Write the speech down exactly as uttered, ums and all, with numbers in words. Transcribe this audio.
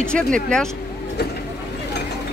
Лечебный пляж.